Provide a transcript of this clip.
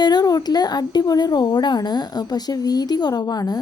ഒരു റൂട്ടിൽ അടിപൊളി റോഡാണ്, പക്ഷെ വീതി കുറവാണ്.